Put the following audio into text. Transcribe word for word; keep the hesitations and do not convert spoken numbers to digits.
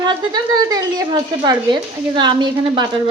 ভাজতে চান তাহলে তেল দিয়ে ভাজতে পারবেন, কিন্তু আমি এখানে বাটার।